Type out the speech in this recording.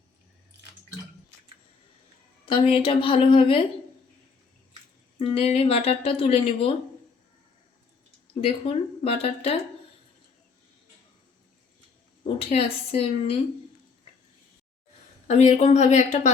তো আমি এটা ভালোভাবে নেড়ে বাটারটা তুলে নিব। দেখুন বাটারটা উঠে আসছে এমনি। আমি এরকমভাবে একটা